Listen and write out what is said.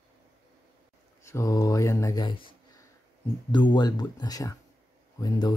So, ayan na guys. Dual boot na siya. Windows.